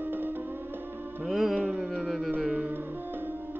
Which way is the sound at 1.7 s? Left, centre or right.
Centre.